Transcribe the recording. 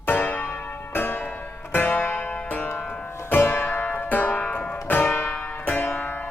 (no speech)